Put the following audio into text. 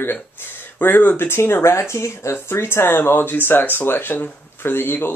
We go. We're here with Bettina Radke, a three-time All-GSAC selection for the Eagles.